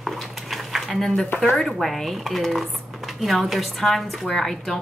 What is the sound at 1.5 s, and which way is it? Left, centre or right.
Speech, centre.